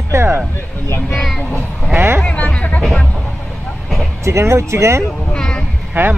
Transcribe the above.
হ্যাঁ, চিকেন খাবি? চিকেন? হ্যাঁ।